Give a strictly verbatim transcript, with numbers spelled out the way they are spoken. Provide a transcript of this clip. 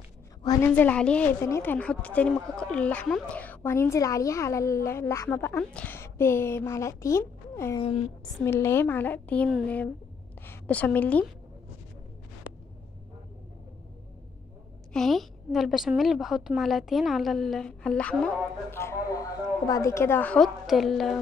وهننزل عليها يا بنات، هنحط تاني مكوك اللحمة وهننزل عليها على اللحمة بقى بمعلقتين، بسم الله، معلقتين بشاميلي اهي. ده البشاميل بحط معلقتين على اللحمة، وبعد كده هحط.